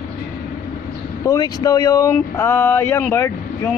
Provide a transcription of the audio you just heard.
2 weeks daw yung young bird, yung